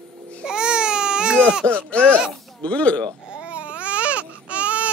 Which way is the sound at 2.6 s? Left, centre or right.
Left.